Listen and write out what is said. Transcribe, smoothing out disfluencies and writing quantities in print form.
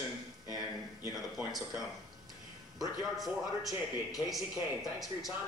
And you know, the points will come. Brickyard 400 champion Kasey Kahne, thanks for your time.